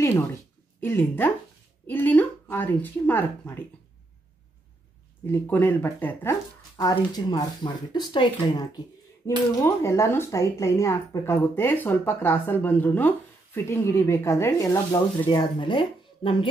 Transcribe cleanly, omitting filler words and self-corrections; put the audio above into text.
ಇಲ್ಲಿ ನೋಡಿ, ಇಲ್ಲಿಂದ ಇಲ್ಲಿನೂ 6 ಇಂಚ್ಗೆ ಮಾರ್ಕ್ ಮಾಡಿ. ಇಲ್ಲಿ ಕೊನೆಯಲ್ಲಿ ಬಟ್ಟೆ ಹತ್ರ 6 ಇಂಚಿಗೆ ಮಾರ್ಕ್ ಮಾಡಿಬಿಟ್ಟು ಸ್ಟ್ರೈಟ್ ಲೈನ್ ಹಾಕಿ. ನೀವು ಎಲ್ಲನೂ ಸ್ಟ್ರೈಟ್ ಲೈನೇ ಹಾಕಬೇಕಾಗುತ್ತೆ. ಸ್ವಲ್ಪ ಕ್ರಾಸಲ್ಲಿ ಬಂದ್ರೂ ಫಿಟ್ಟಿಂಗ್ ಹಿಡಿಬೇಕಾದ್ರೆ ಎಲ್ಲ ಬ್ಲೌಸ್ ರೆಡಿ ಆದಮೇಲೆ ನಮಗೆ.